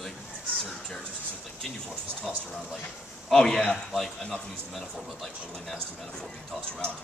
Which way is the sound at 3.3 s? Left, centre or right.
Centre.